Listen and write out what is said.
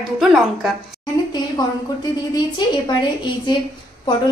দুটো লঙ্কা। এখানে তেল গরম করতে দিয়ে দিয়েছি। এবারে এই যে পটল।